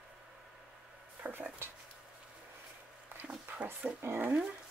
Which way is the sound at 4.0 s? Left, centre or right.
Right.